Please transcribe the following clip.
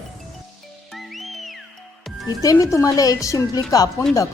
इथे मी तुम्हाला एक शिंपली कापून दाखवते.